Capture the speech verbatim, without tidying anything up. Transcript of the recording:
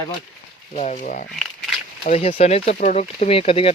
Lifebuoy. आता हे सनेचं product तुम्ही कधी?